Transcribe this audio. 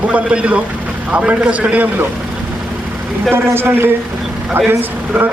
భూపాలపల్లిలో అంబేద్కర్ స్టేడియంలో international day against drug.